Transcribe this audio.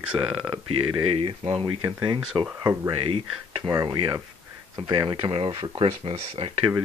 It's a PA Day long weekend thing, so hooray. Tomorrow we have some family coming over for Christmas activities.